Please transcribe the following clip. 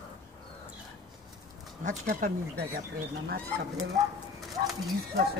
Мачката ми избега пред една мачка бела и исплаше.